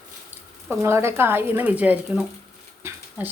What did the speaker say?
അപ്പോൾ നിങ്ങളവിടെയൊക്കെ ആയി എന്ന് വിചാരിക്കുന്നു.